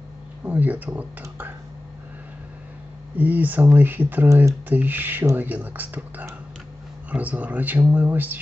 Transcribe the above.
Ну, где-то вот так. И самое хитрое — это еще один экструдер. Разворачиваем мы его.